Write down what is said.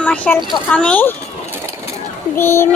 Mamasyal po kami. Di.